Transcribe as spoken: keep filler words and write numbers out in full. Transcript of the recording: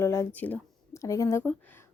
লাগছিল। আর এখানে দেখো।